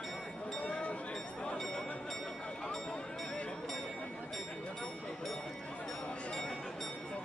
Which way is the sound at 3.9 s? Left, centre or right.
Left.